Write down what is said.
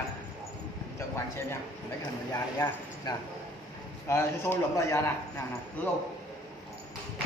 Cho các bạn xem nha, lấy cái hình già này nha. Nè. Rồi xui xui lụm rồi giờ nè, nè nè, cứ luôn.